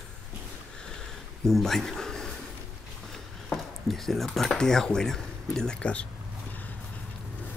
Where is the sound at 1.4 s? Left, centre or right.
Centre.